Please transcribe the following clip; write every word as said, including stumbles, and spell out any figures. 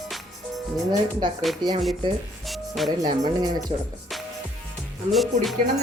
ഇനി ഒന്ന് ഡെക്കറേറ്റ് ചെയ്യാൻ വേണ്ടിയിട്ട് ഓരോ ലെമൺ ഇങ്ങനെ വെച്ച് കൊടുക്കാം. നമ്മൾ കുടിക്കണ.